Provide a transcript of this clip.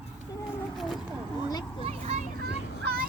Lekker.